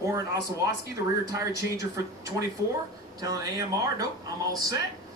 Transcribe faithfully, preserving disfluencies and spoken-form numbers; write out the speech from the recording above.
Warren Osewoski, the rear tire changer for twenty-four, telling A M R, nope, I'm all set.